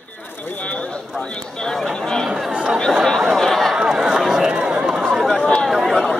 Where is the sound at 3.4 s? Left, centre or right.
Centre.